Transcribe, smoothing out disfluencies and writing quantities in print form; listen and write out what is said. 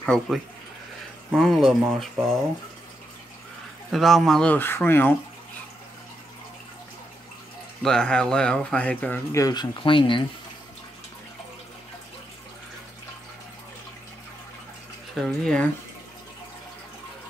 Hopefully. My own little moss ball. There's all my little shrimp that I had left. I had to do some cleaning. So yeah.